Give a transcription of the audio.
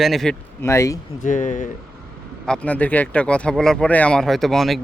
Benefit নাই যে আপনাদেরকে একটা কথা বলার পরে আমার হয়তো বা অনেক।